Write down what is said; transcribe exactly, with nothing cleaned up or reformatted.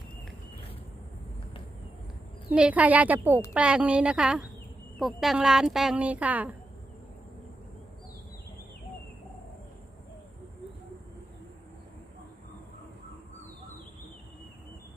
นี่ค่ะยายจะปลูกแปลงนี้นะคะ ปลูกแตงร้านแปลงนี้ค่ะ